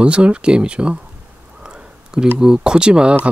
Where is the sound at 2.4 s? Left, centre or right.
Centre.